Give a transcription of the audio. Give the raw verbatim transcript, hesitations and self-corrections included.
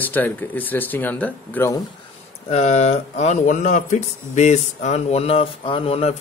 Rest ஆயிருக்கு, is resting on the ground on one of its base, on one of on one of.